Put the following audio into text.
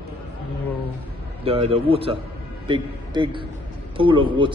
No. The water, big, big pool of water.